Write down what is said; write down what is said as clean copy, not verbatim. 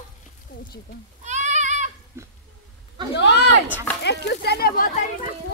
No, es que usted le bota el.